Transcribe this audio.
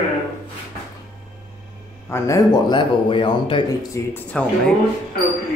I know what level we're on, don't need you to tell me.